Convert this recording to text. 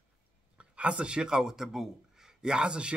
Xasan Sheikhaa wata bow iyo Xasan.